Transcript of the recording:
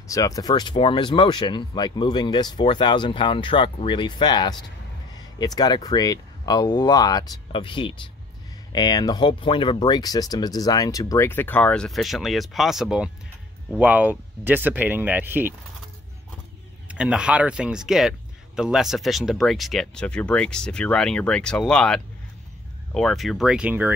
So if the first form is motion, like moving this 4,000 pound truck really fast, it's got to create a lot of heat. And the whole point of a brake system is designed to brake the car as efficiently as possible while dissipating that heat. And the hotter things get, the less efficient the brakes get. So if you're riding your brakes a lot, or if you're braking very